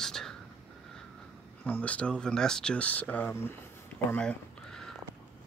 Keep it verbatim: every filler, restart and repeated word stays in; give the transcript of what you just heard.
On the stove, and that's just, um, or my.